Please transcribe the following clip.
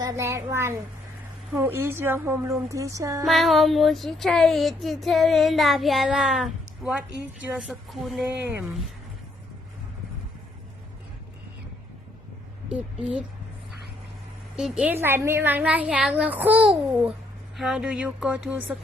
Slash 1. Who is your homeroom teacher? My homeroom teacher is Teacher Linda Piala. What is your school name? It is Saimit Wang School. How do you go to school?